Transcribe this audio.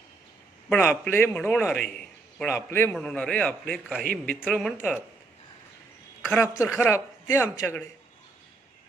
पण आपले म्हणवणारे आपले काही मित्र म्हणतात, खराब तर खराब, ते आमच्याकडे.